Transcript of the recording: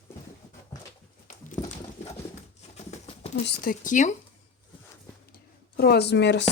Ось такі. Розмір.